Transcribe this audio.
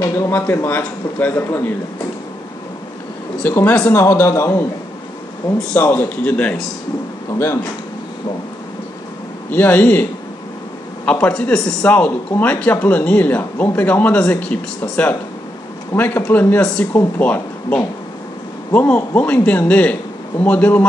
Modelo matemático por trás da planilha. Você começa na rodada 1 com um saldo aqui de 10. Estão vendo? Bom. E aí, a partir desse saldo, como é que a planilha... Vamos pegar uma das equipes, tá certo? Como é que a planilha se comporta? Bom, vamos entender o modelo